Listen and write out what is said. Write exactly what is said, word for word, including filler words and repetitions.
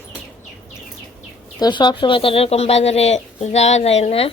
তো সব সময় তো এরকম বাজারে যাওয়া যায় না।